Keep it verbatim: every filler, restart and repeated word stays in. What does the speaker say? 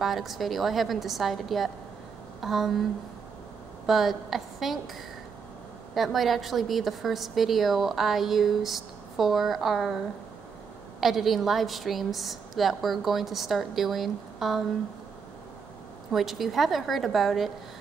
Robotics video. I haven't decided yet. Um, but I think that might actually be the first video I used for our editing live streams that we're going to start doing. Um, which, if you haven't heard about it,